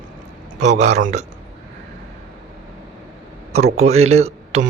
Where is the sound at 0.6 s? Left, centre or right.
Right.